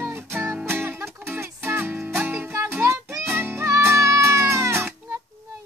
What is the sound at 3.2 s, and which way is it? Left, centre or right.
Music, right.